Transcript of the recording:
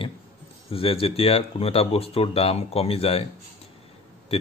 যে যেতিয়া কোনো এটা বস্তুৰ দাম কমি যায়।